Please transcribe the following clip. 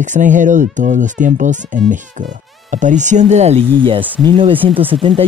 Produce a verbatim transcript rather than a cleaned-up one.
Extranjero de todos los tiempos en México. Aparición de las liguillas mil novecientos setenta.